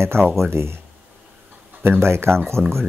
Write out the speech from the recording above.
เฒ่าก็ดี เป็นวัยกลางคนก็